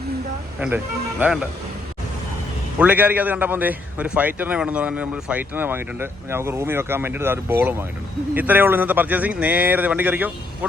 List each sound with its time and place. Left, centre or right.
0.6 s a man's voice: centre
2.7 s a man's voice: centre